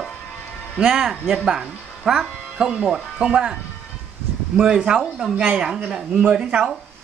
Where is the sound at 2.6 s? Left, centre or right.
Centre.